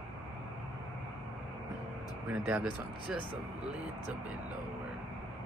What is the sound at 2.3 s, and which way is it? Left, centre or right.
Speech, centre.